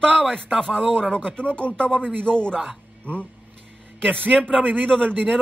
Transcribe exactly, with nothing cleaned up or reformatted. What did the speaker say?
Estafadora, lo que tú no contabas, vividora, ¿m? Que siempre ha vivido del dinero.